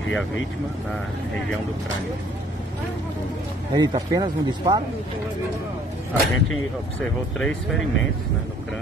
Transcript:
A vítima na região do crânio. Perito, apenas um disparo? A gente observou três ferimentos, né, no crânio.